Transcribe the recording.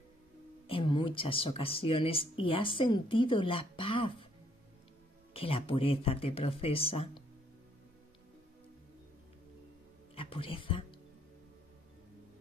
en muchas ocasiones y has sentido la paz que la pureza te procesa. La pureza.